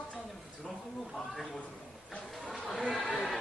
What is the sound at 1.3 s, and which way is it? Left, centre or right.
Speech, centre.